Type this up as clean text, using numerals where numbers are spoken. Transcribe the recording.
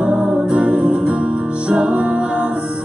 Glory, show us.